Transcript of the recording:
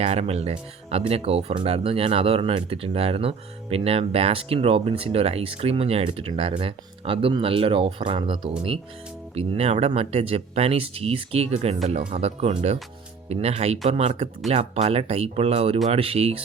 കാരമലിന്റെ അതിനൊക്കെ ഓഫറുണ്ടായിരുന്നു. ഞാൻ അതൊരെണ്ണം എടുത്തിട്ടുണ്ടായിരുന്നു. പിന്നെ ബാസ്കിൻ റോബിൻസിന്റെ ഒരു ഐസ്ക്രീമും ഞാൻ എടുത്തിട്ടുണ്ടായിരുന്നേ. അതും നല്ലൊരു ഓഫറാണെന്ന് തോന്നി. പിന്നെ അവിടെ മറ്റേ ജപ്പാനീസ് ചീസ് കേക്കൊക്കെ ഉണ്ടല്ലോ, അതൊക്കെ ഉണ്ട്. പിന്നെ ഹൈപ്പർ മാർക്കറ്റിലെ പല ടൈപ്പുള്ള ഒരുപാട് ഷേക്സ്.